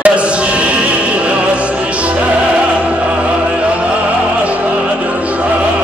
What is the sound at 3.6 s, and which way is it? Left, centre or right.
Music, right.